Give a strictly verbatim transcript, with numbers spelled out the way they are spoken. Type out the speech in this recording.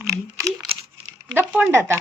ದಪ್ಪ ಉಂಡತ.